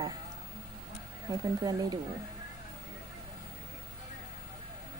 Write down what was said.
ให้เพื่อนๆได้ดู